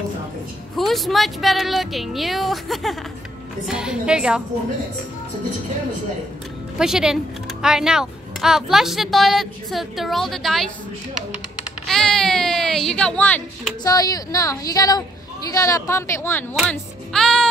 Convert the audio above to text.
Who's much better looking? You? Here you go. 4 minutes, so get your cameras ready. Push it in. All right, now, flush the toilet to roll the dice. Hey, you got one. So you no, you gotta pump it once. Oh!